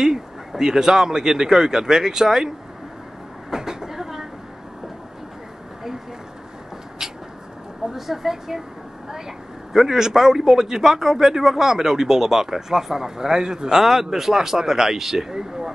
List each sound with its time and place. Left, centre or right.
0.0 s a man's voice: centre
3.4 s train: centre
7.0 s a sound: centre
7.9 s a man's voice: centre
9.7 s a man's voice: centre